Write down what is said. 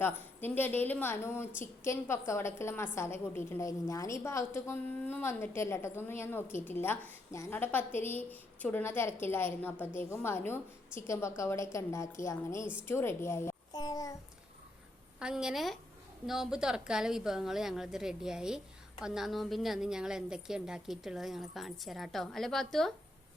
ഇതിന്റെ ഇടയിൽ മനു ചിക്കൻ പക്കവടക്കുള്ള മസാല കൂട്ടിയിട്ടുണ്ടായിരുന്നു. ഞാൻ ഈ ഭാഗത്തേക്കൊന്നും വന്നിട്ടില്ല കേട്ടോ, അതൊന്നും ഞാൻ നോക്കിയിട്ടില്ല. ഞാനവിടെ പത്തിരി ചുടണ തിരക്കില്ലായിരുന്നു. അപ്പോഴത്തേക്കും മനു ചിക്കൻ പക്കവടയൊക്കെ ഉണ്ടാക്കി. അങ്ങനെ ഇസ്റ്റു റെഡിയായി. അങ്ങനെ നോമ്പ് തുറക്കാനുള്ള വിഭവങ്ങൾ ഞങ്ങളത് റെഡിയായി. ഒന്നാം നോമ്പിന്റെ അന്ന് ഞങ്ങൾ എന്തൊക്കെയാണ് ഉണ്ടാക്കിയിട്ടുള്ളത് ഞങ്ങൾ കാണിച്ചു തരാം കേട്ടോ. അല്ലേ പാത്തു?